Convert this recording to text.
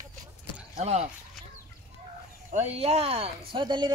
Hello, ওই ইয়া সৈয়দ।